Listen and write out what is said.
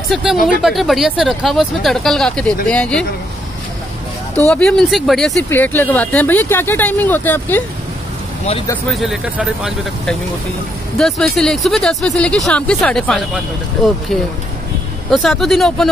देख सकते हैं अमूल बटर बढ़िया से रखा हुआ, उसमें तड़का लगा के देते हैं ये। तो अभी हम इनसे एक बढ़िया सी प्लेट लगवाते हैं। भैया क्या क्या टाइमिंग होते हैं आपके? हमारी 10 बजे से लेकर 5:30 बजे तक टाइमिंग होती है। 10 बजे से लेकर, सुबह 10 बजे से लेकर शाम के 5:30 बजे तक। ओके, तो सातों दिन ओपन।